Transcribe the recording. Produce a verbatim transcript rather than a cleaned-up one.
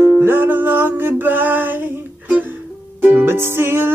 Not a long goodbye, but see you.